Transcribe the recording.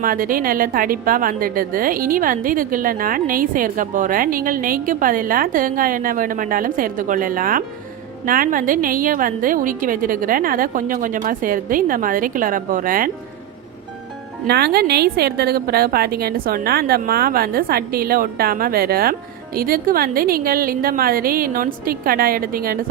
மாதிரி நல்ல தடிப்பாக வந்துடுது. இனி வந்து இதுக்குள்ள நான் நெய் சேர்க்க போகிறேன். நீங்கள் நெய்க்கு பதிலாக தேங்காய் எண்ணெய் வேணுமென்றாலும் சேர்த்து கொள்ளலாம். நான் வந்து நெய்யை வந்து உருக்கி வச்சிருக்கிறேன். அதை கொஞ்சம் கொஞ்சமாக சேர்த்து இந்த மாதிரி கிளற போகிறேன். நாங்கள் நெய் சேர்த்ததுக்கு பிறகு பார்த்தீங்கன்னு சொன்னால் அந்த மா வந்து சட்டியில் ஒட்டாமல் வரும். இதுக்கு வந்து நீங்கள் இந்த மாதிரி நான்ஸ்டிக் கடாய் எடுத்தீங்கன்னு.